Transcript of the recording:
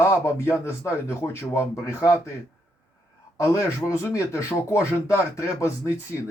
Я не знаю, не хочу вам брехати. Але ж ви розумієте, що кожен дар треба знецінити.